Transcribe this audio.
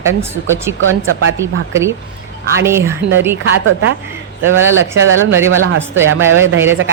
Mutton, सुकं chicken, चपाती, भाकरी आणि नरी खात होता. तर मला लक्षात आलं, नरी मला हसतोय. मग धैर्याचं काय.